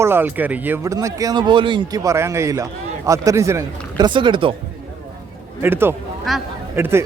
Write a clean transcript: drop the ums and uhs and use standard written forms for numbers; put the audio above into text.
ഉള്ള ആൾക്കാർ എവിടുന്നൊക്കെയാന്ന് പോലും എനിക്ക് പറയാൻ കഴിയില്ല, അത്രയും ജനങ്ങൾ. ഡ്രസ്സൊക്കെ എടുത്തോ? എടുത്തോ? എടുത്ത്.